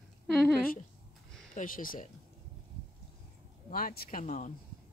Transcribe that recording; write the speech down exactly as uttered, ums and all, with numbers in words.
Mm-hmm. Pushes, pushes it. Lights come on.